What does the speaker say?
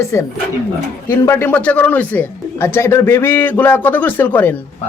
তিনবার ডিম বাচ্চা করানো হয়েছে। আচ্ছা, এটার বেবি গুলা কত করে সেল করেন?